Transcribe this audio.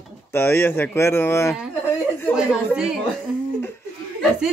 Todavía se acuerda, va. Pues así. Así.